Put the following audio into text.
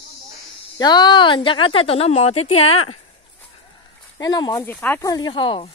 Yog nco qab thaij tus noj mov thiab tiag. Neb noj mov ntxim qab kawg li hos.